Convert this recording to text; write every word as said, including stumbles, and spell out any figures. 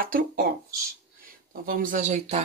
Quatro ovos. Então, vamos ajeitar.